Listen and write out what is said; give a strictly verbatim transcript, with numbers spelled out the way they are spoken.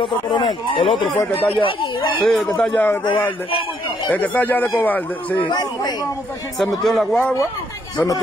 Otro coronel, el otro fue el que está allá. Sí, el que está allá de cobarde. El que está allá de cobarde, sí. Se metió en la guagua, se metió.